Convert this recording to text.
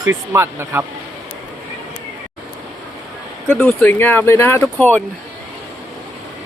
คริสต์มาสนะครับ ก็ดูสวยงามเลยนะฮะทุกคน